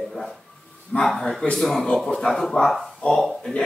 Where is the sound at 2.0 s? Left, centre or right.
Centre.